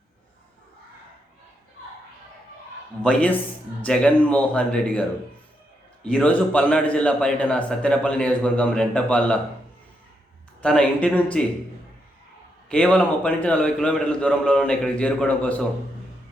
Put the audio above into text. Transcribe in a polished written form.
YS Jaganmohan Reddy గారు ఈరోజు పల్నాడు జిల్లా పర్యటన సత్తెనపల్లి నియోజకవర్గం రెంటపాళ్ల తన ఇంటి నుంచి కేవలం 30 నుంచి 40 కిలోమీటర్ల దూరంలో ఉన్న ఇక్కడికి చేరుకోవడం కోసం.